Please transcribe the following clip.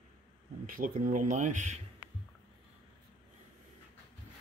It's looking real nice.